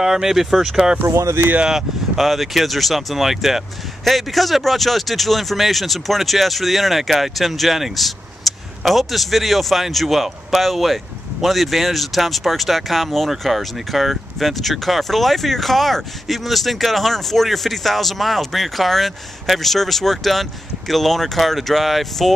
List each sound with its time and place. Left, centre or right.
0.0 s speech: centre
1.0 s speech: right
1.6 s speech: centre